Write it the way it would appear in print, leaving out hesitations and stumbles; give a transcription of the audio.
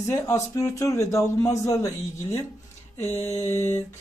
Size aspiratör ve davlumbazlarla ilgili.